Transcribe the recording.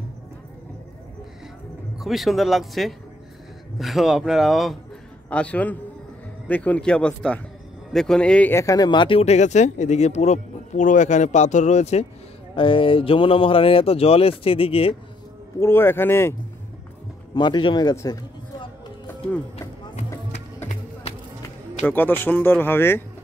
খুবই সুন্দর লাগছে। তো আপনারাও আসুন, দেখুন কি অবস্থা। দেখুন এই এখানে মাটি উঠে গেছে, এদিকে পুরো পুরো এখানে পাথর রয়েছে। যমুনা মহারানীর এত জল এসছে, এদিকে পুরো এখানে মাটি জমে গেছে। তো কত সুন্দরভাবে।